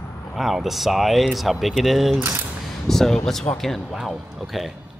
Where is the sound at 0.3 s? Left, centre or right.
Centre.